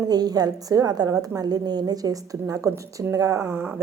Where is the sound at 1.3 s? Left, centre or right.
Right.